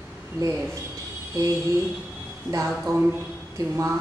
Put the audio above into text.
Left हेही 10 count किंवा.